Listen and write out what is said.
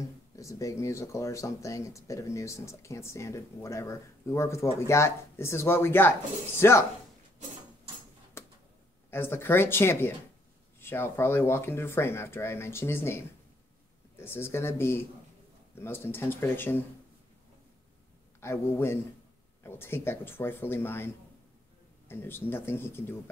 There's a big musical or something. It's a bit of a nuisance. I can't stand it. Whatever. We work with what we got. This is what we got. So, as the current champion, shall probably walk into the frame after I mention his name. This is going to be the most intense prediction. I will win. I will take back what's rightfully mine, and there's nothing he can do about it.